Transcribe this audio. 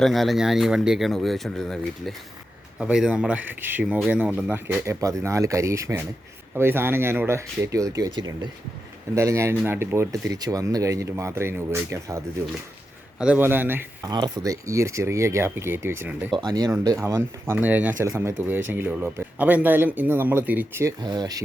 ഇത്രയും കാലം ഞാൻ ഈ വണ്ടിയൊക്കെയാണ് ഉപയോഗിച്ചുകൊണ്ടിരുന്നത് വീട്ടിൽ. അപ്പോൾ ഇത് നമ്മുടെ ഷിമോഗയിൽ നിന്ന് കൊണ്ടുവന്ന KA 14 കരീഷ്മയാണ്. അപ്പോൾ ഈ സാധനം ഞാനിവിടെ കയറ്റി ഒതുക്കി വെച്ചിട്ടുണ്ട്. എന്തായാലും ഞാനിനി നാട്ടിൽ പോയിട്ട് തിരിച്ച് വന്ന് കഴിഞ്ഞിട്ട് മാത്രമേ ഇനി ഉപയോഗിക്കാൻ സാധ്യതയുള്ളൂ. അതേപോലെ തന്നെ RS ഈ ഒരു ചെറിയ ഗ്യാപ്പ് കയറ്റി വെച്ചിട്ടുണ്ട്. അനിയനുണ്ട്, അവൻ വന്നു കഴിഞ്ഞാൽ ചില സമയത്ത് ഉപയോഗിച്ചെങ്കിലേ ഉള്ളൂ. അപ്പോൾ എന്തായാലും ഇന്ന് നമ്മൾ തിരിച്ച്